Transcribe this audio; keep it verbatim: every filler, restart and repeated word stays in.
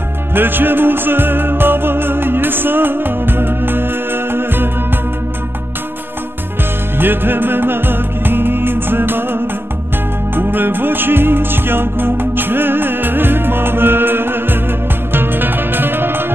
Թե չեմ ուզել լավը ես անել, եթե մենակ ինձ եմ արել, ուրեմն ոչինչ կյանքում չեմ արել։